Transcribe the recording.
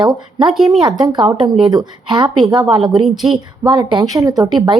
నాకేమీ అర్థం కావటం లేదు. హ్యాపీగా వాళ్ళ గురించి వాళ్ళ టెన్షన్లతోటి బయట.